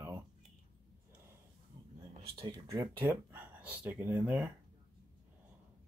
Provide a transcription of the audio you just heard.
And then just take your drip tip, stick it in there.